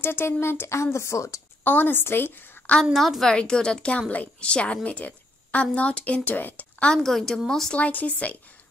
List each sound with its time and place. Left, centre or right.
0.0 s a woman's voice: left
1.6 s a woman's voice: left
2.7 s a woman's voice: centre; by 6.9 s left
6.9 s speech: centre
7.8 s a woman's voice: left